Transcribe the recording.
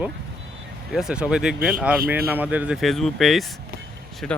ঠিক আছে, সবাই দেখবেন। আর মেন আমাদের যে ফেসবুক পেজ সেটা।